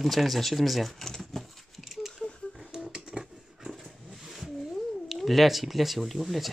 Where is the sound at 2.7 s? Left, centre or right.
Centre.